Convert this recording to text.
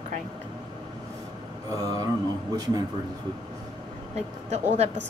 Crank. I don't know. Which Man versus Food? Like the old episode.